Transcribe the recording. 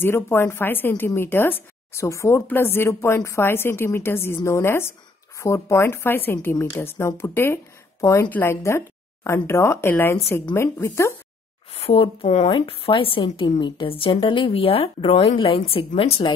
0.5 centimeters. So 4 plus 0.5 centimeters is known as 4.5 centimeters. Now put a point like that and draw a line segment with a 4.5 centimeters. Generally we are drawing line segments like.